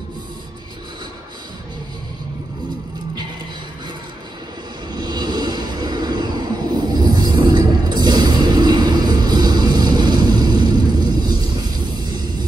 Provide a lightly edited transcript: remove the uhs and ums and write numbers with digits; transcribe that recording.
(no speech)